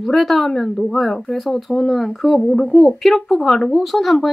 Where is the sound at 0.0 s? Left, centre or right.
Centre.